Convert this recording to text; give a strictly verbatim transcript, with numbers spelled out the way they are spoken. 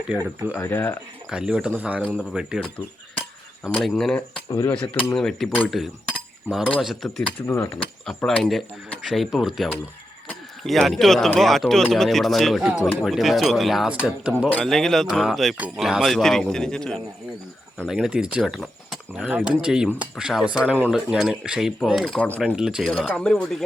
വെട്ടിയെടുത്തു. അവരെ കല്ല് വെട്ടുന്ന സാധനം വന്നപ്പോൾ വെട്ടിയെടുത്തു. നമ്മളിങ്ങനെ ഒരു വശത്ത് നിന്ന് വെട്ടിപ്പോയിട്ട് മറുവശത്ത് തിരിച്ചു നിന്ന് വെട്ടണം. അപ്പോഴതിന്റെ ഷേപ്പ് വൃത്തിയാവുള്ളൂ. ഈ അറ്റം എത്തുമ്പോൾ അറ്റം എത്തുമ്പോൾ ഞാൻ ഇവിടെ നിന്ന് വെട്ടിപ്പോയി. വെട്ടിപ്പോയപ്പോൾ ലാസ്റ്റ് എത്തുമ്പോൾ അല്ലെങ്കിൽ അത് ഇതായി പോകും. ആ, മതി, തിരി തിരിഞ്ഞിട്ട് വേണം. ഇങ്ങനെ തിരിച്ച് വെട്ടണം. ഞാൻ ഇതും ചെയ്യും, പക്ഷെ അവസാനം കൊണ്ട് ഞാൻ ഷേപ്പ് ഓവർ കോൺഫിഡൻറ്റിൽ ചെയ്തതാണ്.